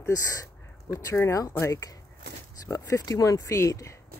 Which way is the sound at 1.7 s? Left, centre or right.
Left.